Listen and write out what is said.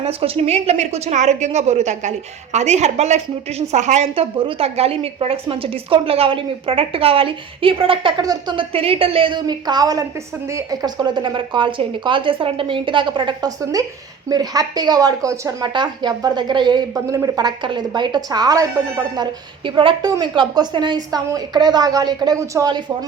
కూర్చొని మీ ఇంట్లో మీరు కూర్చొని ఆరోగ్యంగా బరువు తగ్గాలి. అది herbal life nutrition సహాయంతో బరువు తగ్గాలి. మీకు ప్రొడక్ట్స్ మంచి డిస్కౌంట్లో కావాలి, మీకు ప్రొడక్ట్ కావాలి, ఈ ప్రొడక్ట్ ఎక్కడ దొరుకుతుందో తెలియటం లేదు, మీకు కావాలనిపిస్తుంది, ఇక్కడ స్కూల్ నెంబర్కి కాల్ చేయండి. కాల్ చేస్తారంటే మీ ఇంటి దాకా ప్రొడక్ట్ వస్తుంది, మీరు హ్యాపీగా వాడుకోవచ్చు అనమాట. ఎవరి దగ్గర ఏ ఇబ్బందులు మీరు పడక్కర్లేదు. బయట చాలా ఇబ్బందులు పడుతున్నారు. ఈ ప్రోడక్ట్ మేము క్లబ్కి వస్తేనే ఇస్తాము, ఇక్కడే తాగాలి, ఇక్కడే కూర్చోవాలి, ఫోన్.